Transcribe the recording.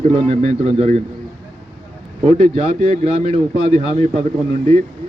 నిర్ణయించడం జరిగింది. ఒకటి, జాతీయ గ్రామీణ ఉపాధి హామీ పథకం నుండి.